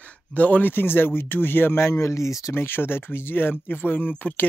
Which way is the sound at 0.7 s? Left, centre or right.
Left.